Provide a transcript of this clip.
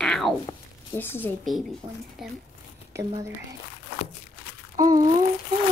Ow! This is a baby one that the mother had. Oh.